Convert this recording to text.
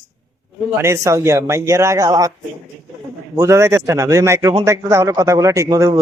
মানে মাইয়ার বোঝা যাইতেছে না, যদি মাইক্রোফোন থাকতো তাহলে কথাগুলো ঠিক মতো।